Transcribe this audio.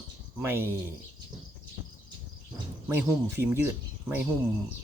ไม่หุ้มฟิล์มยืด ไม่หุ้ม